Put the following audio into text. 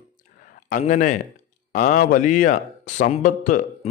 അങ്ങനെ ആ വലിയ സമ്പത്ത്.